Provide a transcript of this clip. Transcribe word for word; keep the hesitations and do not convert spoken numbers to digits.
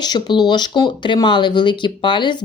Щоб ложку тримали великий палець.